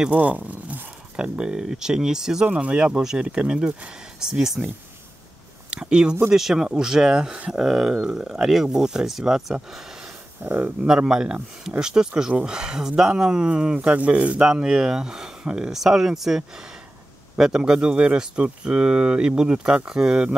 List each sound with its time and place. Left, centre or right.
0.1 s zipper: right
1.1 s speech: centre
3.0 s speech: centre
3.3 s speech: right
5.7 s speech: centre
7.6 s speech: centre
10.4 s speech: right
11.0 s speech: centre
14.4 s speech: centre